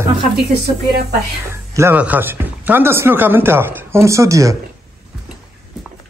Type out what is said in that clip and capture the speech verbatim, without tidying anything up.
نخاف ديك السوبيره طيح. لا ما تخافش، عندها سلوكه من تحت ومسوديه.